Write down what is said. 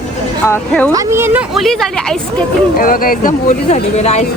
खेळून. आम्ही ना ओली झाली आईस स्केटिंग. हे बघा, एकदम ओली झाली बेला आईस.